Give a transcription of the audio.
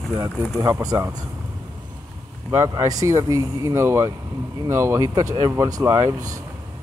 To help us out. But I see that he touched everyone's lives.